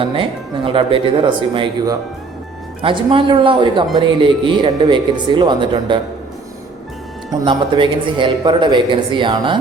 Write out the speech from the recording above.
തന്നെ നിങ്ങളുടെ അപ്ഡേറ്റ് ചെയ്ത റെസ്യൂം അയക്കുക. അജ്മാനിലുള്ള ഒരു കമ്പനിയിലേക്ക് രണ്ട് വേക്കൻസികൾ വന്നിട്ടുണ്ട്. ഒന്നാമത്തെ വേക്കൻസി ഹെൽപ്പറുടെ വേക്കൻസിയാണ്.